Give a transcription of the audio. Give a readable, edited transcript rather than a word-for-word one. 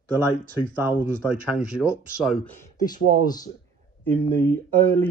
The late 2000s, they changed it up. So this was in the early